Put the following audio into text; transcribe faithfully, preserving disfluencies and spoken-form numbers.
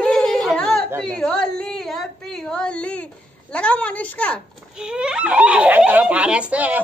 Happy Holi, happy Holi. लगा मोनिष्का।